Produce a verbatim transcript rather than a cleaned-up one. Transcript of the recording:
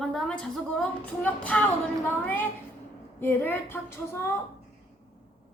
한 다음에 자석으로 속력 팍 얻어준 다음에 얘를 탁 쳐서.